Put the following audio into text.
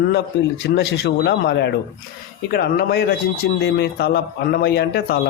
చిన్న శిశువులా మారాడు. ఇక్కడ అన్నమయ్య రచించింది ఏమి? అన్నమయ్య అంటే.